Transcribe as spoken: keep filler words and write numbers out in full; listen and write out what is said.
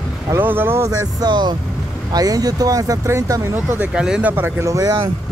Saludos, saludos, eso. Ahí en YouTube van a estar treinta minutos de calenda para que lo vean.